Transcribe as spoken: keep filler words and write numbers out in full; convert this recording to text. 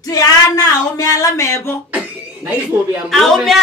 Tiana aume ala mevo. Na isuvia. Aume.